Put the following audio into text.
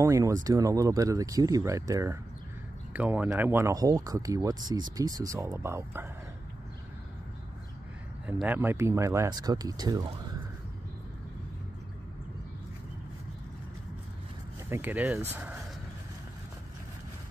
Napoleon was doing a little bit of the cutie right there, going, I want a whole cookie. What's these pieces all about? And that might be my last cookie too. I think it is.